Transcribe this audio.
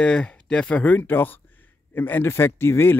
Der verhöhnt doch im Endeffekt die Wähler.